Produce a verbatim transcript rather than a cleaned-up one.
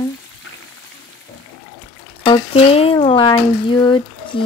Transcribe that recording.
Oke, lanjut.